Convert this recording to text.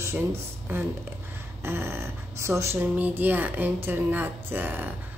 And social media, internet.